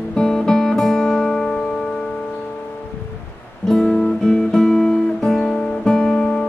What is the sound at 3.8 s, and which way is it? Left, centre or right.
Guitar, left.